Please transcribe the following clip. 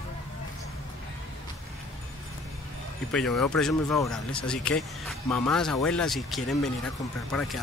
Y pues yo veo precios muy favorables, así que mamás, abuelas, si quieren venir a comprar para que